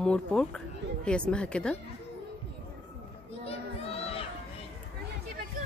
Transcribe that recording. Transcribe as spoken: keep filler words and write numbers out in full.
Moorpark هي اسمها كده.